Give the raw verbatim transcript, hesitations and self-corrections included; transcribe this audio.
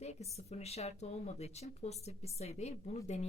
Değil ki sıfırın işareti olmadığı için pozitif bir sayı değil. Bunu deneyelim.